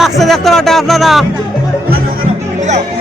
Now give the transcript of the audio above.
লাগছে দেখতে পাটে আপনারা।